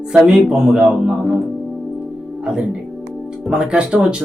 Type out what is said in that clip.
సమీపముగా ఉన్నాను. అదండి, మన కష్టం వచ్చిన.